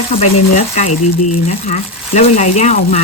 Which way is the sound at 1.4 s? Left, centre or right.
Left.